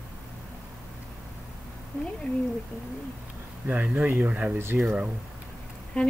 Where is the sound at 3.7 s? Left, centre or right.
Right.